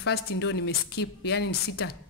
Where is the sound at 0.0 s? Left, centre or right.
Left.